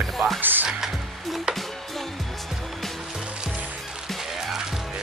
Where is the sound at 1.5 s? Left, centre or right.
Centre.